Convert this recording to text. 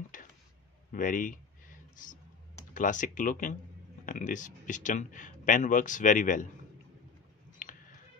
Very classic looking, and this piston pen works very well.